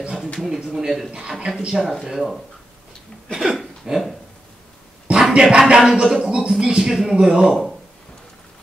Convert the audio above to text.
같은 동네 죽은 애들 다 말뚝 씌워놨어요. 예? 반대하는 것도 그거 구경시켜주는 거예요.